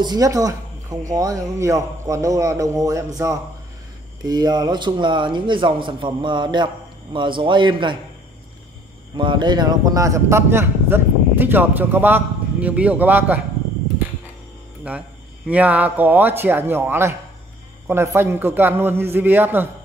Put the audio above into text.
Duy nhất thôi, không có nhiều. Còn đâu là đồng hồ hẹn giờ. Thì nói chung là những cái dòng sản phẩm đẹp mà gió êm này, mà đây là nó con na dập tắt nhá, rất thích hợp cho các bác. Như ví dụ các bác này, đấy, nhà có trẻ nhỏ này, con này phanh cực ăn luôn như GPS thôi.